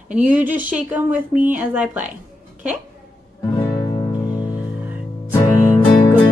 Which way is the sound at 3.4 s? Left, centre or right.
Centre.